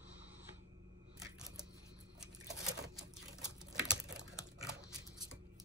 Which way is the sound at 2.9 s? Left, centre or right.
Centre.